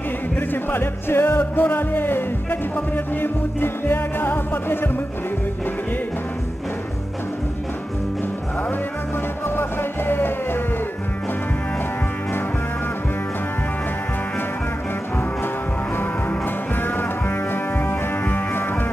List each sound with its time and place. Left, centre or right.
0.7 s music: left
9.6 s music: left
17.8 s music: left